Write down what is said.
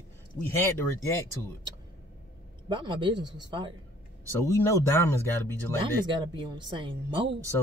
We had to react to it. About My Business was fire. So we know Diamonds gotta be just like that. Diamonds gotta be on the same mode. So.